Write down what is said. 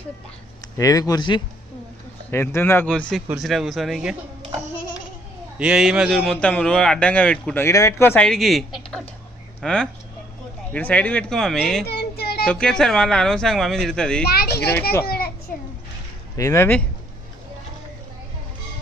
ఏది కుర్చీ? ఎంత ఉందా కుర్చీ? కుర్చీలో కూర్చోనీకే. ఇక ఈమె చూడు మొత్తం అడ్డంగా పెట్టుకుంటాం. ఇక్కడ పెట్టుకో సైడ్కి. ఇక్కడ సైడ్కి పెట్టుకో మమ్మీ, తొక్కేస్తారు మళ్ళీ అనవసరంగా మమ్మీ తిడుతుంది. ఇక్కడ పెట్టుకో. ఏందది?